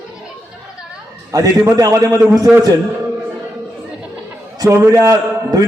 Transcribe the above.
আজ ইতিমধ্যে আমাদের মধ্যে উপস্থিত হয়েছেন চৌবেড়িয়া 2।